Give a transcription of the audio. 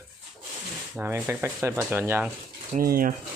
น้ำแมงแป๊กๆ ใส่ปลาช่อนย่าง นี่